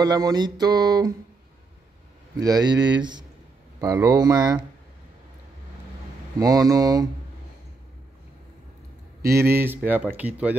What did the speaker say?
Hola, monito. Mira, Iris, Paloma, Mono, Iris, vea Paquito allá.